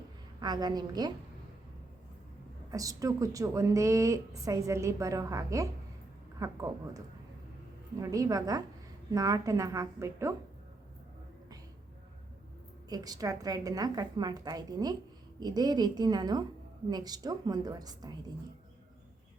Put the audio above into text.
ಆಗ ನಿಮಗೆ ಅಷ್ಟು ಕುಚ್ಚು ಒಂದೇ ಸೈಜಲ್ಲಿ ಬರೋ ಹಾಗೆ ಹಾಕ್ಕೋಬೋದು. ನೋಡಿ, ಇವಾಗ ನಾಟನ್ನು ಹಾಕಿಬಿಟ್ಟು ಎಕ್ಸ್ಟ್ರಾ ಥ್ರೆಡನ್ನ ಕಟ್ ಮಾಡ್ತಾ ಇದ್ದೀನಿ. ಇದೇ ರೀತಿ ನಾನು ನೆಕ್ಸ್ಟು ಮುಂದುವರಿಸ್ತಾ ಇದ್ದೀನಿ.